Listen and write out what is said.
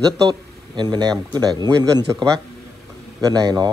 Rất tốt nên bên em cứ để nguyên gân cho các bác. Gân này nó.